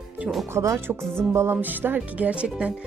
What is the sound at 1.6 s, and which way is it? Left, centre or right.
Speech, right.